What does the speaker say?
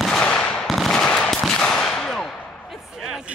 It's like.